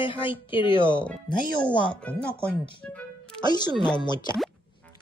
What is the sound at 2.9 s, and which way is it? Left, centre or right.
Music, centre.